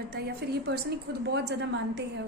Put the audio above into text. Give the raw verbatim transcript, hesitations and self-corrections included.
करता है या फिर ये पर्सन ही खुद बहुत ज़्यादा मानते हैं।